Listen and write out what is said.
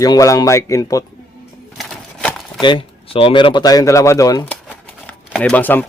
Yung walang mic input. Okay? So meron pa tayong dalawa doon na ibang.